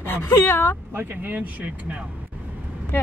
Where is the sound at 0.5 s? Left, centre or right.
Left.